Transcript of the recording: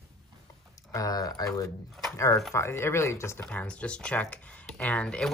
I would, or 5, it really just depends. Just check. And it